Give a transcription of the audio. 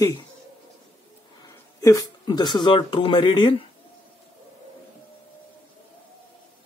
See, if this is our true meridian,